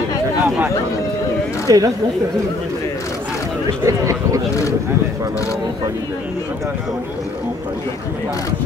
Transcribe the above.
Hey, that's the thing.